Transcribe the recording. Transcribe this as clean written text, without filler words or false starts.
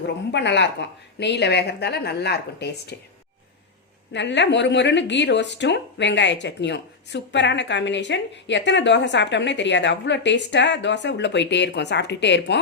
ரொம்ப நல்லாயிருக்கும். நெய்யில் வேகிறதால நல்லாயிருக்கும் டேஸ்ட்டு. நல்லா மொறு மொறுன்னு கீ ரோஸ்ட்டும் வெங்காய சட்னியும் சூப்பரான காம்பினேஷன். எத்தனை தோசை சாப்பிட்டோம்னே தெரியாது, அவ்வளோ டேஸ்ட்டாக தோசை உள்ளே போயிட்டே இருக்கும், சாப்பிட்டுட்டே இருப்போம்.